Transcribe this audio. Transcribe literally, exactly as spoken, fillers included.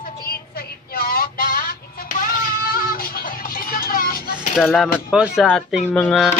Sabihin sa inyo na it's a prank! It's a prank! Salamat po sa ating mga.